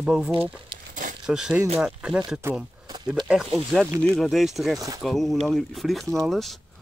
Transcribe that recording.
Bovenop. Zo'n Sena Knetterton. Ik ben echt ontzettend benieuwd waar deze terecht gaat komen. Hoe lang hij vliegt en alles.